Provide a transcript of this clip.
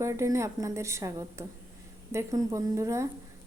গার্ডেনে আপনাদের স্বাগত। দেখুন বন্ধুরা,